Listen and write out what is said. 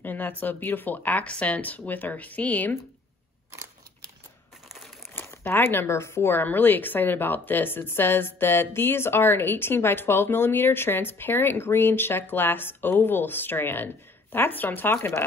And that's a beautiful accent with our theme. Bag number 4, I'm really excited about this. It says that these are an 18 by 12 millimeter transparent green Czech glass oval strand. That's what I'm talking about.